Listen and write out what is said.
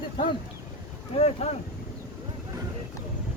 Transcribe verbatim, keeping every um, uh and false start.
थांब, ए थांब.